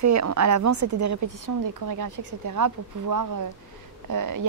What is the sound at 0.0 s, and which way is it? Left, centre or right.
A woman's voice, right.